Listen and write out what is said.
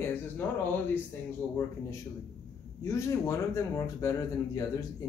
Is not all of these things will work initially. Usually one of them works better than the others.